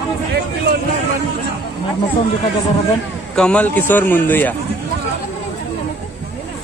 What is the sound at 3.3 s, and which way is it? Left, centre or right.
A man's voice, centre.